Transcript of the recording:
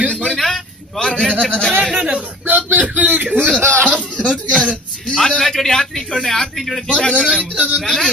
छोड़ी ना। हाथ ना छोड़ी, हाथ नहीं छोड़ना, हाथ नहीं छोड़ना, सीधा करना।